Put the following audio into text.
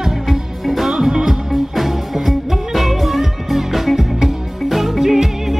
Uh-huh. Running away from dreaming.